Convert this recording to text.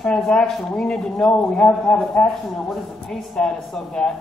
Transaction, we need to know, we have to have attached in there, what is the pay status of that.